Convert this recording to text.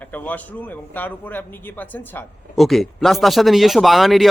একটা ওয়াশরুম এবং তার উপরে আপনি গিয়ে পাচ্ছেন ছাদ। ওকে, প্লাস তার সাথে নিজস্ব বাগান এরিয়া।